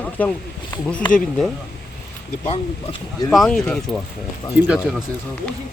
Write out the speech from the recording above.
그냥 물수제비인데? 근데 빵이 되게 좋아. 네, 빵이 좋아요. 김 자체가 세서.